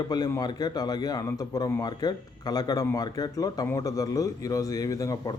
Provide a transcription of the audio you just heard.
పల్లి మార్కెట్ అలాగే అనంతపురం మార్కెట్, కలకడ మార్కెట్లో టమోటా ధరలు ఈరోజు ఏ విధంగా పడుతున్నాయి?